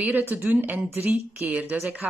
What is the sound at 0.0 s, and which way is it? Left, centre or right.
Speech, right.